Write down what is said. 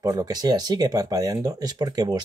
por lo que sea sigue parpadeando, es porque vuestro